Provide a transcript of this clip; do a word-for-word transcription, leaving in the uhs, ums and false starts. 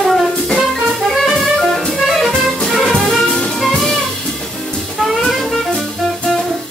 (no speech)